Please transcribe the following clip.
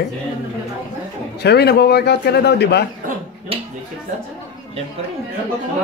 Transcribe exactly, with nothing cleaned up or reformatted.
Sherwin, nagwo-workout ka na daw, di ba? Yun, basic na. Siyempre.